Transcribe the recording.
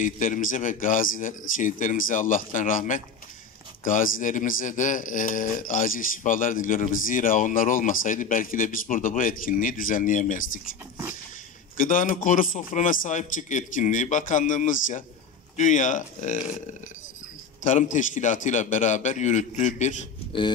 Şehitlerimize ve şehitlerimize Allah'tan rahmet, gazilerimize de acil şifalar diliyorum. Zira onlar olmasaydı belki de biz burada bu etkinliği düzenleyemezdik. Gıdanı koru sofrana sahip çık etkinliği bakanlığımızca Dünya Tarım Teşkilatı ile beraber yürüttüğü bir